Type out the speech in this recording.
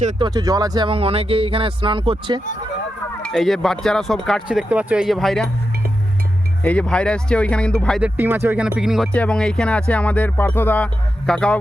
দেখতে পাচ্ছ জল আছে এবং অনেকেই এখানে স্নান করছে। এই যে বাচ্চারা সব কাটছে দেখতে পাচ্ছ, এই যে ভাইরা এসছে, ওইখানে কিন্তু ভাইদের টিম আছে, ওইখানে পিকনিক হচ্ছে। এবং এইখানে আছে আমাদের পার্থদা, কাকাবাবু।